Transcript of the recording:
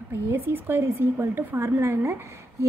அப்போ AC square is equal to formula என்ன?